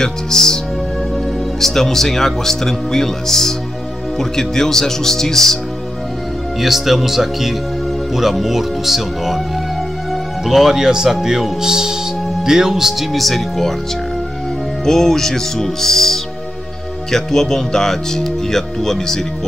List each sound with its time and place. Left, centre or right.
0.0 s speech: centre
6.6 s speech: centre
10.4 s speech: centre
13.2 s speech: centre
14.9 s speech: centre